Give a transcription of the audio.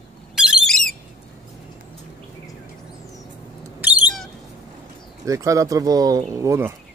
E qua un altro vo, no.